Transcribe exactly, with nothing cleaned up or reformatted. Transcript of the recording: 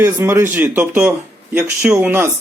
З мережі. Тобто, якщо у нас